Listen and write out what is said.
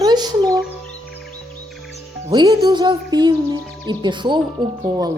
Пройшло. Видужав півник і пішов у поле.